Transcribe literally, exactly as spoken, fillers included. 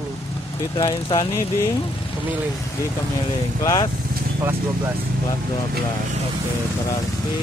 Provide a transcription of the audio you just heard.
Fitra Insani di Kemiling. Di Kemiling. Kelas? Kelas dua belas. Kelas dua belas. Oke, berarti.